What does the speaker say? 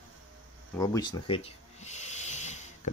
В обычных этих.